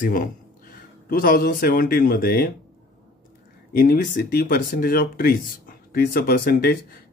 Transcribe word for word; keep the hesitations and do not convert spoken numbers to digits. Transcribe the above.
Two thousand सेवन्टीनमध्ये in which city percentage of trees, ट्रीजचं percentage.